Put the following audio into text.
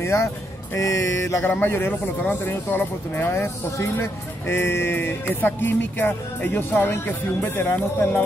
La gran mayoría de los peloteros han tenido todas las oportunidades posibles. Esa química, ellos saben que si un veterano está en la